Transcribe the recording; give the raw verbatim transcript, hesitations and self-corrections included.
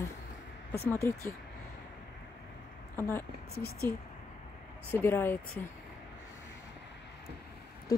Посмотрите, она цвести собирается. Тут.